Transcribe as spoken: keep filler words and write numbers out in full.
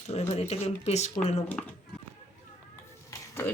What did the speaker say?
তো এবার এটাকে আমি পেস্ট করে নেবো। তো।